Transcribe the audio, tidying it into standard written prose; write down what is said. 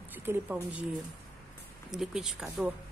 Aquele pão de liquidificador.